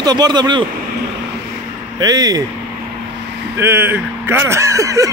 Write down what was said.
A porta abriu. Hein? É, cara.